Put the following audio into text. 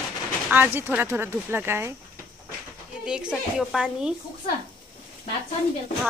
आज ही थोड़ा थोड़ा धूप लगा है। ये देख सकती हो पानी।